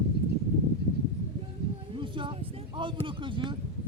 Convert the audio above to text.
Yuşa al blokajı.